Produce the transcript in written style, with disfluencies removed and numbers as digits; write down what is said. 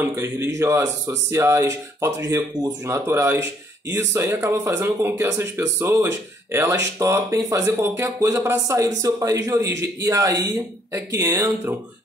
Religiosas, sociais, falta de recursos naturais. Isso aí acaba fazendo com que essas pessoas elas topem fazer qualquer coisa para sair do seu país de origem. E aí é que entram